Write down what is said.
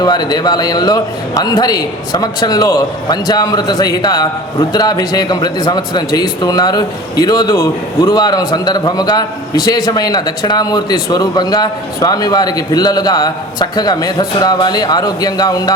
వారి దేవాలయంలో అందరి సమక్షంలో పంచామృత సహిత రుద్రాభిషేకం ప్రతి సంవత్సరం చేయిస్తూ ఉన్నారు. ఈరోజు గురువారం సందర్భముగా విశేషమైన దక్షిణామూర్తి స్వరూపంగా స్వామివారికి పిల్లలుగా చక్కగా మేధస్సు రావాలి, ఆరోగ్యంగా ఉండాలి.